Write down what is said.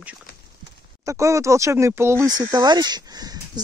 Такой вот волшебный полулысый товарищ.